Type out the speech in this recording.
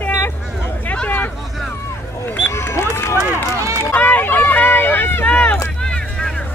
There. Get there. Who's left? Hey, let's go.